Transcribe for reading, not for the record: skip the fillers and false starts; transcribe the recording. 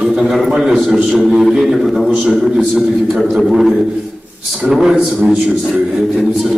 Это нормальное совершенно явление, потому что люди все-таки как-то более скрывают свои чувства, и это не.